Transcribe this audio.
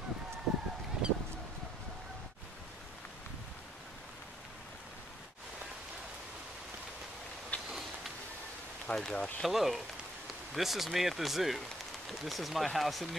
Hi, Josh. Hello. This is me at the zoo. This is my house in New